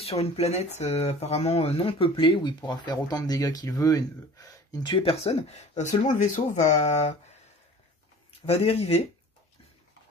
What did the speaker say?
Sur une planète apparemment non peuplée, où il pourra faire autant de dégâts qu'il veut et ne tuer personne. Seulement le vaisseau va dériver.